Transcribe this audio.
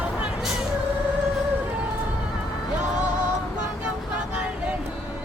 할렐루야, 영광 영광 할렐루야.